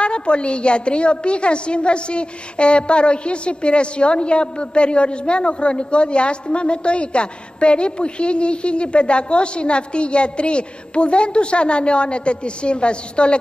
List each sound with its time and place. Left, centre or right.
0.0 s a woman's voice: left